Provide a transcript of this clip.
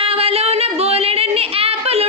నావలోన బోలెడన్ని యాపలు.